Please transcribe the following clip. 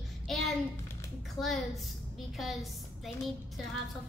And clothes, because they need to have something.